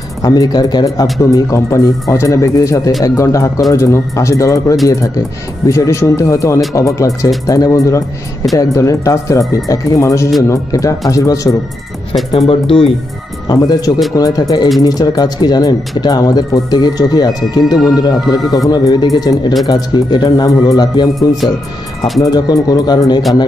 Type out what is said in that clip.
আমেরিকার ক্যাডেল আপটমি কোম্পানি অচেনা ব্যক্তিদের সাথে 1 ঘন্টা হাগ করার জন্য $80 করে দিয়ে থাকে। বিষয়টি শুনতে হয়তো অনেক অবাক লাগছে, তাই না বন্ধুরা? এটা এক ধরনের টাচ থেরাপি, এক এক মানুষের জন্য এটা আশীর্বাদ স্বরূপ। ফ্যাক্ট নাম্বার 2, আমাদের চোখের কোনায় থাকা এই জিনিসটার কাজ কি জানেন? এটা আমাদের প্রত্যেকের চোখেই আছে, কিন্তু বন্ধুরা আপনারা কি কখনো ভেবে দেখেছেন এটার কাজ কি? এটার নাম হলো লাক্রিয়াম ক্রুনসেল। আপনারা যখন কোনো কারণে কান্না